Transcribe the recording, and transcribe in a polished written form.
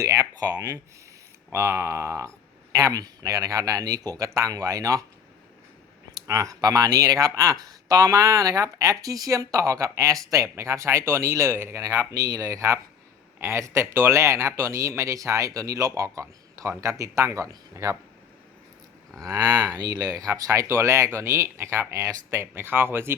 แอปของ แอมนะครับนะอันนี้ผมก็ตั้งไว้เนาะ ประมาณนี้นะครับอ่ะต่อมานะครับแอปที่เชื่อมต่อกับ AirStep นะครับใช้ตัวนี้เลยนะครับนี่เลยครับ AirStep ตัวแรกนะครับ ตัวนี้ไม่ได้ใช้ตัวนี้ลบออกก่อน ถอนการติดตั้งก่อนนะครับ นี่เลยครับใช้ตัวแรกตัวนี้นะครับ AirStep เข้าไปที่